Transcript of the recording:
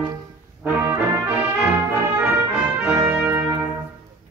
(no speech)